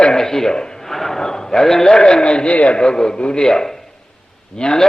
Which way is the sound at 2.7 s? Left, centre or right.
Left.